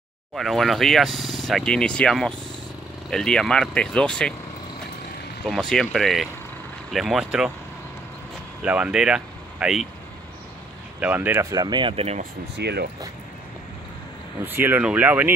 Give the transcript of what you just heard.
Bueno, buenos días. Aquí iniciamos el día martes 12. Como siempre les muestro la bandera ahí. La bandera flamea, tenemos un cielo nublado. Vení.